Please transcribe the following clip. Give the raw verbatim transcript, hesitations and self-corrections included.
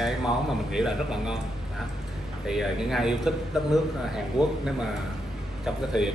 Cái món mà mình nghĩ là rất là ngon đó. Thì những ai yêu thích đất nước Hàn Quốc, nếu mà trong cái thời điểm.